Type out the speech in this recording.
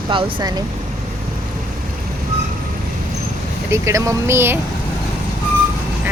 पावसाने. तर इकडे मम्मी आहे.